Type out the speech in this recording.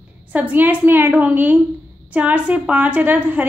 सब्जियां इसमें ऐड होंगी। 4 से 5 अदद हरी।